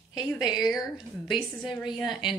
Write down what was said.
Hey there, this is Irina and